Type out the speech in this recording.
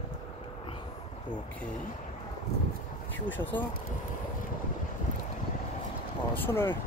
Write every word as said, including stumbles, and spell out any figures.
이렇게 키우셔서 어, 순을.